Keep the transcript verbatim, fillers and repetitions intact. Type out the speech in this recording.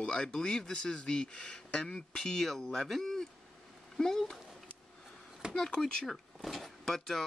I believe this is the M P eleven mold? Not quite sure. But uh,